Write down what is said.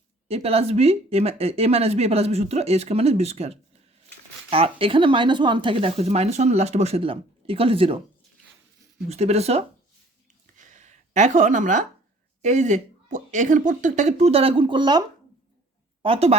A plus B, A minus B, A plus B সূত্র, A square minus B square। আর এখানে minus one থাকে, দেখো যে minus one লাস্টে বসিয়ে দিলাম, ইকুয়াল জিরো। বুঝতে পেরেছো? এখন আমরা এই যে এখানে প্রত্যেকটাকে টু দ্বারা গুণ করলাম অথবা।